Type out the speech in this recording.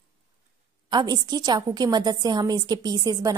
अब इसकी चाकू की मदद से हम इसके पीसेस बना।